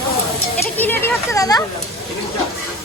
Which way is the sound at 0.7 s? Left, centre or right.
Centre.